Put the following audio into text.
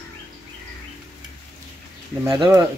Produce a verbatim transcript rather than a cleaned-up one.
இந்த மிதவை.